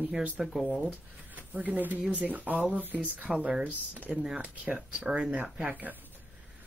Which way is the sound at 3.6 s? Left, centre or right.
Right.